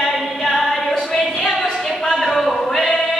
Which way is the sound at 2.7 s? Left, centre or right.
Centre.